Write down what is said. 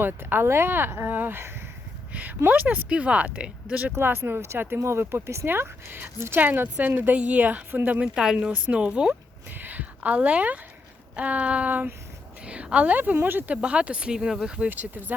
От, але можна співати. Дуже класно вивчати мови по піснях. Звичайно, це не дає фундаментальну основу, але ви можете багато слів нових вивчити.